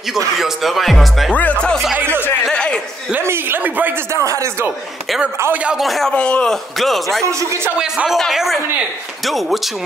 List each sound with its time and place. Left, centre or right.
0.4 s speech: centre
1.3 s speech: centre
2.0 s speech: right
2.5 s speech: centre
3.2 s speech: right
4.1 s speech: right
5.5 s speech: centre
5.8 s speech: centre
6.1 s speech: centre
7.2 s speech: right
7.7 s speech: centre
8.3 s speech: centre